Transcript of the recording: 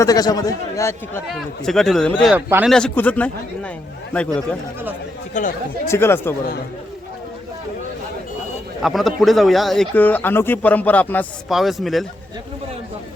ते कशामध्ये? या चिखलात ठेवलं ते. चिखलात ठेवलं होतं. मग ते पाण्याने अशी कुजत नाही? नाही. नाही कुजत का? चिखल असतो. चिखल असतो, बरोबर. आपण आता पुढे जाऊया. एक अनोखी परंपरा आपणास पाहावयास मिळेल.